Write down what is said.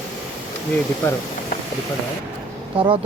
ఈ డిప్పర్. తర్వాత.